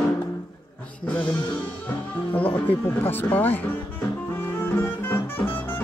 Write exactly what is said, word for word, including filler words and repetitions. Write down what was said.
She's having a lot of people pass by.